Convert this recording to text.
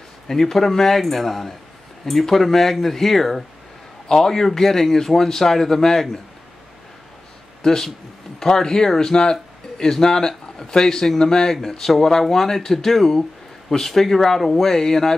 And you put a magnet on it, and you put a magnet here, all you're getting is one side of the magnet. This part here is not facing the magnet. So what I wanted to do was figure out a way, and I